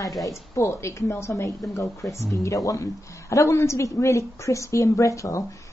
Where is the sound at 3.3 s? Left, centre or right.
Left.